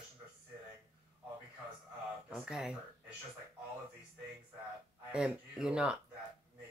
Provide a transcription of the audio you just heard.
Of sitting, all because of Okay. discomfort. It's just like all of these things that I have to do And you're not that make